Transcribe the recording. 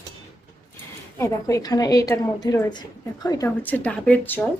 এই দেখো এখানে এইটার মধ্যে রয়েছে, দেখো এটা হচ্ছে ডাবের জল।